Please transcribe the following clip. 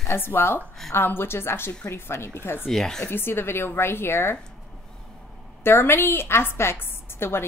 as well, which is actually pretty funny because if you see the video right here, there are many aspects to the wedding.